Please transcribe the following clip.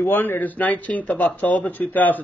Everyone, it is 19th of October 2000.